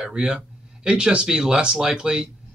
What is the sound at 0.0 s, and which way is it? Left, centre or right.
Speech, centre.